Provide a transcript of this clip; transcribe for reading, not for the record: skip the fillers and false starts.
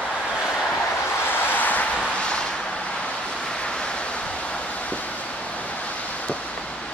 (no speech)